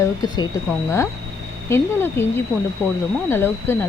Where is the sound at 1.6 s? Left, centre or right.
Centre.